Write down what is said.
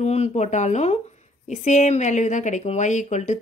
2ன்னு போட்டாலும் same value தான் கிடைக்கும், y equal to.